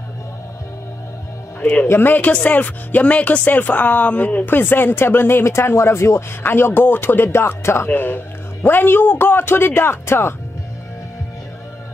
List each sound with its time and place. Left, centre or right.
1.9 s speech: left
2.1 s speech: left
5.4 s speech: left
6.4 s speech: left
7.9 s speech: left